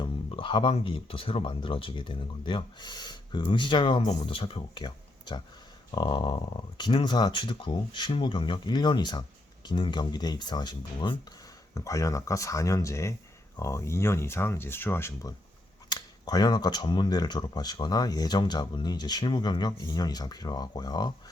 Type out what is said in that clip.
하반기부터 새로 만들어지게 되는 건데요. 그 응시 자격 한번 먼저 살펴볼게요. 자, 기능사 취득 후 실무 경력 1년 이상 기능경기대에 입상하신 분, 관련 학과 4년제 2년 이상 이제 수료하신 분, 관련 학과 전문대를 졸업하시거나 예정자분이 이제 실무 경력 2년 이상 필요하고요.